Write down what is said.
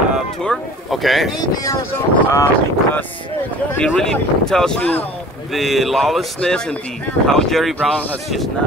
tour. Okay. Because it really tells you the lawlessness and how Jerry Brown has just